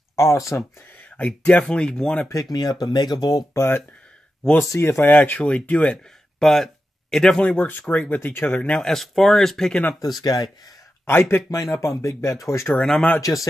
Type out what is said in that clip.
Awesome. I definitely want to pick me up a Megavolt, but we'll see if I actually do it. But it definitely works great with each other. Now, as far as picking up this guy, I picked mine up on Big Bad Toy Store, and I'm not just